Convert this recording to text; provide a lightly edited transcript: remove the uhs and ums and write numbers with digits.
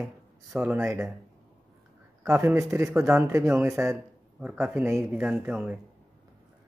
Solenoid है। काफ़ी मिस्त्री इसको जानते भी होंगे शायद, और काफ़ी नहीं भी जानते होंगे।